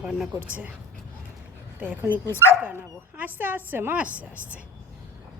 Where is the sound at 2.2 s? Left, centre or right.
Left.